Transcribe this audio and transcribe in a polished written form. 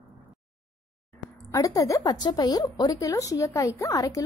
அடுத்தது பச்சை பயிர். 1 கிலோ சீயக்காய்க்கு 1/2 கிலோ.